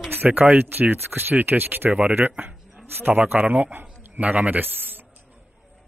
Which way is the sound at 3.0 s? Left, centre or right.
Right.